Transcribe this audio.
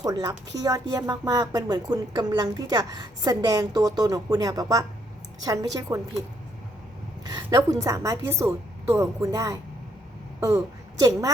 ผลลัพธ์ที่ยอดเยี่ยมมากๆ มันเหมือนคุณกำลังที่จะแสดงตัวตนของคุณเนี่ยแบบว่า ฉันไม่ใช่คนผิด แล้วคุณสามารถพิสูจน์ตัวของคุณได้ เออ เจ๋งมาก